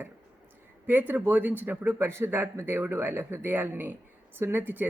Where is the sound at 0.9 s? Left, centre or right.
Right.